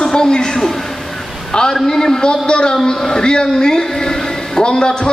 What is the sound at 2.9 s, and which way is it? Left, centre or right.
A man's voice, centre.